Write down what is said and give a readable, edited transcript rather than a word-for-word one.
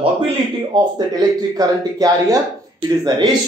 Mobility of that electric current carrier, it is the ratio.